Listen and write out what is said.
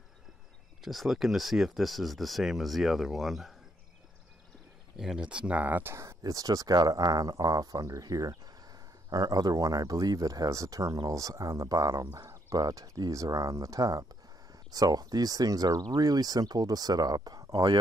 Just looking to see if this is the same as the other one. And it's not. It's just got an on off under here. Our other one, I believe it has the terminals on the bottom, but these are on the top. So these things are really simple to set up. All you